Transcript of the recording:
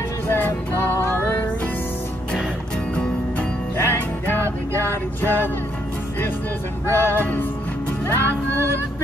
And bars. Thank God we got each other, sisters and brothers. Life would